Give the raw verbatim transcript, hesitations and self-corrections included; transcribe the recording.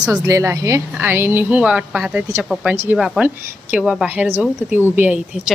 सजलेला आहे आणि निहू वाट पाहत आहे तिच्या पप्पांची की बा आपण केव्हा बाहेर जाऊ, तर ती उभी आहे इथे.